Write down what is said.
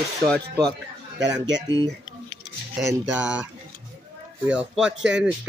Shorts book that I'm getting, and Wheel of Fortune is